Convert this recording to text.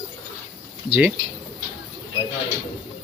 জি।